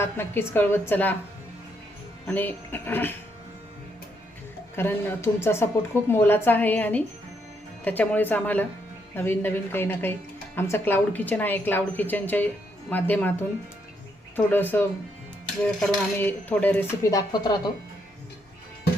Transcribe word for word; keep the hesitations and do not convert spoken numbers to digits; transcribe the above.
नक्कीच कळवत चला आणि कारण तुमचा सपोर्ट खूप मोलाचा आहे आणि त्याच्यामुळेच आम्हाला नवीन नवीन काही ना काही, आमचं क्लाउड किचन आहे, क्लाउड किचनच्या माध्यमातून थोडंसं वेळ काढून आम्ही थोड्या रेसिपी दाखवत राहतो.